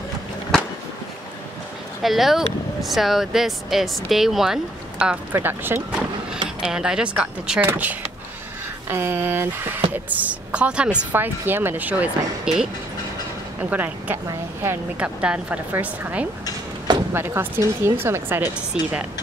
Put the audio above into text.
Hello! So this is day one of production, and I just got to church, and its call time is 5 p.m. and the show is like 8. I'm gonna get my hair and makeup done for the first time by the costume team, so I'm excited to see that.